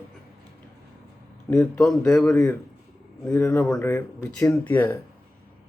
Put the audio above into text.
நீர் துவம் தேவரீர், நீர் என்ன பண்ணுறீர்? விசிந்திய.